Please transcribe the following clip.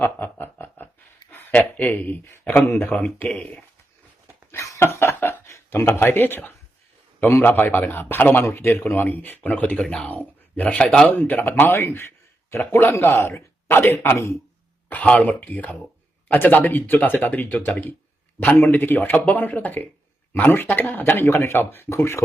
এই, এখন দেখো আমি কে। তোমরা ভয় পেয়েছ? তোমরা ভয় পাবে না। ভালো মানুষদের আমি কোনো ক্ষতি করি না। যারা শয়তান, যারা বদমাইশ, যারা কুলাঙ্গার, তাদের আমি ঘাড় মটকিয়ে খাবো। আচ্ছা, যাদের ইজ্জত আছে তাদের ইজ্জত যাবে কি? ধানমন্ডিতে কি অসভ্য মানুষরা থাকে? মানুষ থাকে না? জানি ওখানে সব ঘুষ।